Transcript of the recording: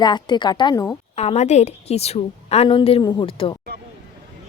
রাতে কাটানো আমাদের কিছু আনন্দের মুহূর্ত।